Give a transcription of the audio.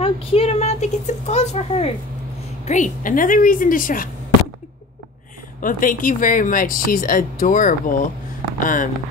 How cute. I'm gonna have to get some clothes for her. Great. Another reason to shop. Well, thank you very much. She's adorable.